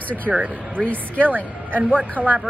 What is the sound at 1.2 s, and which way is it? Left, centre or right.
Speech, right.